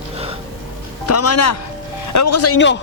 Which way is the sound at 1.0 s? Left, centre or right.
Left.